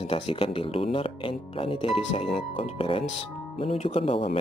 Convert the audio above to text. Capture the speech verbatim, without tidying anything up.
Presentasikan di Lunar and Planetary Science Conference menunjukkan bahwa.